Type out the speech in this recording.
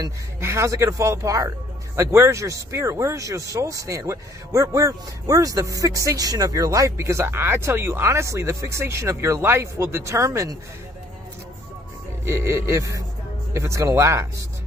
How's it going to fall apart? Like, where's your spirit? Where's your soul stand? Where's the fixation of your life? Because I tell you honestly, the fixation of your life will determine if it's going to last.